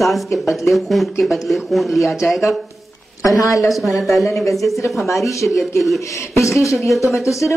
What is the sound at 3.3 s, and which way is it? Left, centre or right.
Speech, left.